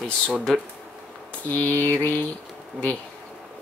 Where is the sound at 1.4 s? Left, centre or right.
Left.